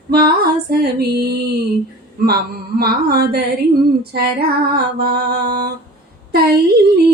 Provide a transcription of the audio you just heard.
వాసవి మమ్మాదరించరావా తల్లి.